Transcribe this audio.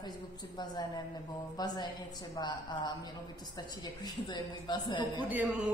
Facebook před bazénem nebo v bazéně třeba a mělo by to stačit, jako že to je můj bazén. Pokud je.